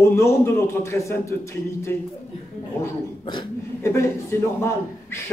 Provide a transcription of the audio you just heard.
Au nom de notre très sainte Trinité, bonjour. Eh bien, c'est normal.